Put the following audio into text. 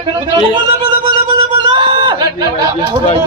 बल्ले, बल्ले, बल्ले, बल्ले, बल्ले।